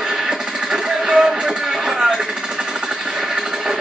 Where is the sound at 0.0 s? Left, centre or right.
Centre.